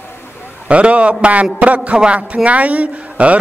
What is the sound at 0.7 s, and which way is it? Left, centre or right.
A man's voice, right.